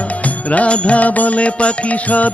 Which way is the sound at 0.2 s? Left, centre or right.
Left.